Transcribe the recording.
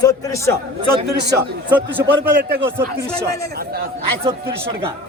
3600, 3600, 3600, পরে পরে টাকা 3600, আয় 3600 টাকা।